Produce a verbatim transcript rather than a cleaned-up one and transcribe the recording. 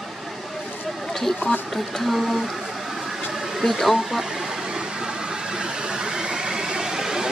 ធីគាត់ទៅធ្វើវីដេអូគាត់។